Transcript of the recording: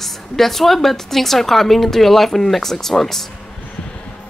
That's why bad things are coming into your life in the next 6 months.